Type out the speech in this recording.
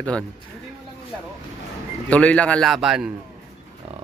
Doon. Hindi mo lang yung laro. Tuloy lang ang laban.